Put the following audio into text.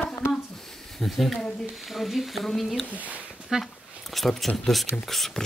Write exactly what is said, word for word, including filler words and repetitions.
Gata, nață. Cel mai rodit, rodit, ruminit. Hai. Stai puțin, dă schimb că.